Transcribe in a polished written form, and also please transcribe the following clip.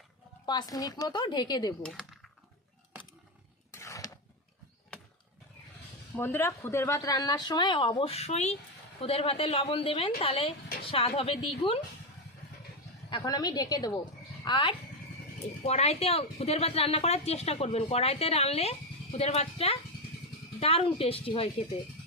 5 minute মতো ঢেকে দেব। বন্ধুরা, খুদের ভাত রান্নার সময় অবশ্যই খুদের ভাতে লবণ দেবেন, তাহলে স্বাদ হবে দ্বিগুণ। এখন আমি ঢেকে দেবো। আর কড়াইতে খুদের ভাত রান্না করার চেষ্টা করবেন, কড়াইতে রান্নলে খুদের ভাতটা দারুণ টেস্টি হয় খেতে।